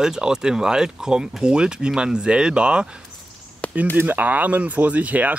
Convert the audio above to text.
Holz aus dem Wald holt, wie man selber in den Armen vor sich her.